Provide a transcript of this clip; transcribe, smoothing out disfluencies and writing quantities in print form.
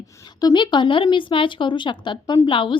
तुम्ही colour mismatch करू शकतात, पण ब्लाऊज.